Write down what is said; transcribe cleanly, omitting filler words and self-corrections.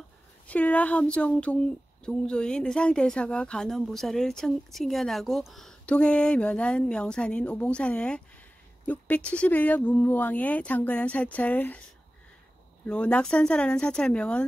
신라 함종 종조인 의상대사가 간원보살을 칭견하고 동해에 면한 명산인 오봉산에 671년 문무왕의 장건한 사찰로 낙산사라는 사찰명은